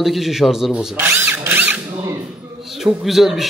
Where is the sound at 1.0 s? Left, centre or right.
Right.